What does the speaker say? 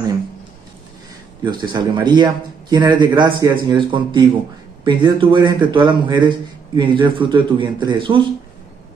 Amén. Dios te salve María, llena eres de gracia, el Señor es contigo. Bendita tú eres entre todas las mujeres y bendito es el fruto de tu vientre, Jesús.